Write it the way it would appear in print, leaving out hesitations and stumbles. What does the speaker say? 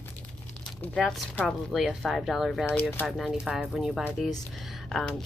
That's probably a $5 value, $5.95 when you buy these.